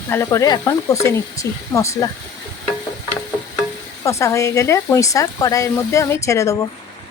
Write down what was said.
ভালো করে এখন কষে নিচ্ছি মশলা। কষা হয়ে গেলে পুঁই শাক কড়াইয়ের মধ্যে আমি ছেড়ে দেবো।